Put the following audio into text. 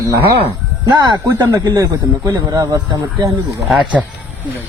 না, হ্যাঁ। না, কইতাম না, কিনলে কইতাম না, কইলে পরে আবার আমার টেহা নিবো গা। আচ্ছা।